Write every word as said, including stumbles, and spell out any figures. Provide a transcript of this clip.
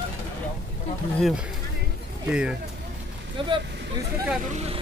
ये ये है।